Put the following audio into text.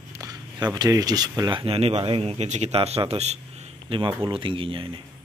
Saya berdiri di sebelahnya ini paling mungkin sekitar 150 tingginya ini.